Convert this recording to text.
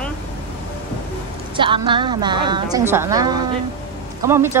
隻眼啦，係咪啊？正常啦。咁我搣咗。